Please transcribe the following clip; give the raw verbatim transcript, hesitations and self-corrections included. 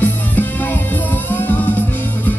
ไม่